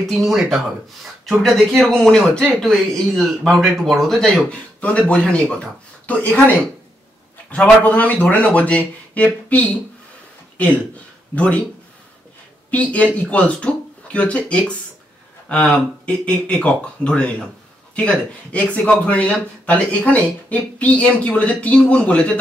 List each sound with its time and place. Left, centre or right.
0.0 s a man's voice: centre
7.5 s a man's voice: centre
11.3 s a man's voice: centre
12.7 s a man's voice: centre